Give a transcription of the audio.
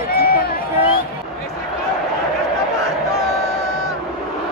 Equipo mujer.